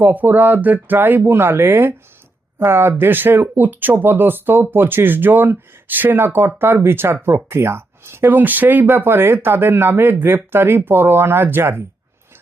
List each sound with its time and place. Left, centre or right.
0.0 s speech: right